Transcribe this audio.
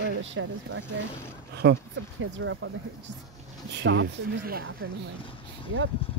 Where the shed is back there. Huh. Some kids are up on the just stopped and just laughing. I'm like, yep.